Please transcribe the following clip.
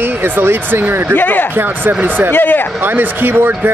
Is the lead singer in a group called Count 77. Yeah. I'm his keyboard.